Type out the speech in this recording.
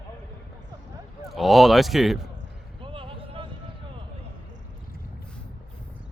Nice keep.